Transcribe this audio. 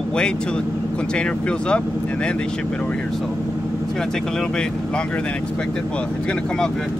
Wait till the container fills up and then they ship it over here. So it's going to take a little bit longer than expected, but it's going to come out good.